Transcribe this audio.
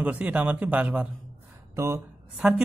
করছি, এটা আমার কি বাসবার। তো সার্কিট।